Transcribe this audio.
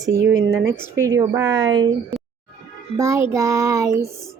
See you in the next video. Bye. Bye guys.